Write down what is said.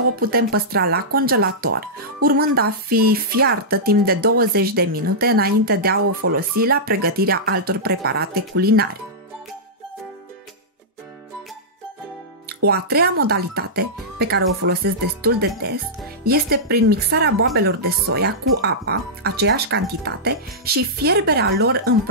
O putem păstra la congelator, urmând a fi fiartă timp de 20 de minute înainte de a o folosi la pregătirea altor preparate culinare. O a treia modalitate, pe care o folosesc destul de des, este prin mixarea boabelor de soia cu apa, aceeași cantitate, și fierberea lor.